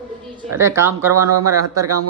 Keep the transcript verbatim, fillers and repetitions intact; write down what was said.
અરે કામ કરવાનું અમારે હતર કામ.